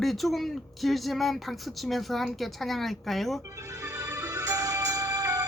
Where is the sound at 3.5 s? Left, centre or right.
Right.